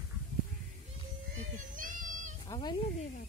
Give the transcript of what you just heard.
Абайла, Бейбарыс.